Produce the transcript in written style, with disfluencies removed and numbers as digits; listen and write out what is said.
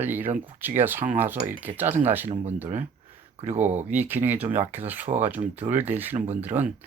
이런 국찌개 상하서 이렇게 짜증 나시는 분들, 그리고 위 기능이 좀 약해서 소화가 좀 덜 되시는 분들은.